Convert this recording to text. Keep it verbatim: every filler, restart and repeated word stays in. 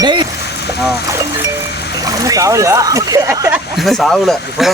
இன்னும் சாவலையா? இன்னும் சாவல. இப்பதான்.